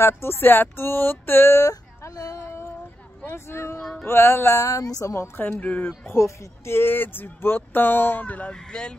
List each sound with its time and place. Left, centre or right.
0.0 s speech: left
1.6 s speech: left
2.3 s child singing: left
3.3 s speech: left
4.0 s music: left
5.4 s speech: left
6.1 s speech: left; by 8.9 s centre